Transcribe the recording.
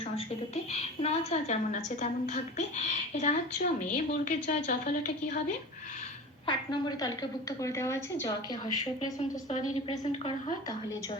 সংস্কৃততে ন চা যেমন আছে তেমন থাকবে। রাজ্য মে বর্গের জয় জফলাটা কি হবে? 8 নম্বরে তালিকাভুক্ত করে দেওয়া আছে। জকে হর্ষ প্লাস স দিয়ে রিপ্রেজেন্ট করা হয়, তাহলে জ।